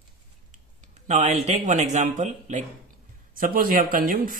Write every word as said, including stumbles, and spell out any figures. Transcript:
Now I'll take one example, like suppose you have consumed